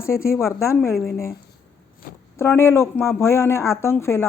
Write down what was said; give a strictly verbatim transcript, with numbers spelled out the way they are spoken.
પાસેથી વરદાન મેળવીને ત્રણેય લોકમાં ભય અને આતંક ફેલાવતો.